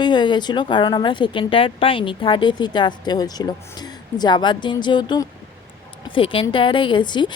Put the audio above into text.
হয়ে গেছিলো, কারণ আমরা সেকেন্ড টায়ার পাইনি, থার্ড এসিতে আসতে হয়েছিলো। যাবার দিন যেহেতু সেকেন্ড টায়ারে গেছি।